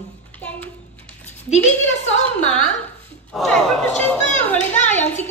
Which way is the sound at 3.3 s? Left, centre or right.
Centre.